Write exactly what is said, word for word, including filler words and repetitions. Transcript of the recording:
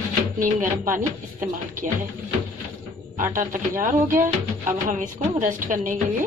नीम गर्म पानी इस्तेमाल किया है। आटा तैयार हो गया है। अब हम इसको रेस्ट करने के लिए।